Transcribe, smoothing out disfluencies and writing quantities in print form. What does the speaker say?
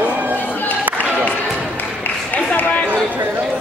That's all right.